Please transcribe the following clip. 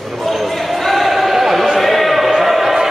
No me acuerdo.